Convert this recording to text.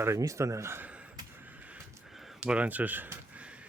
Старе місто, наверное. Бо раніше ж.